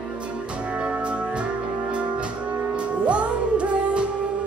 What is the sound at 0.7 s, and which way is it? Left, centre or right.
Music, right.